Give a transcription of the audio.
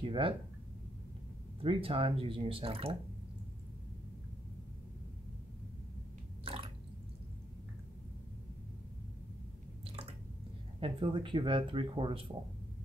Cuvette 3 times using your sample. And fill the cuvette 3/4 full.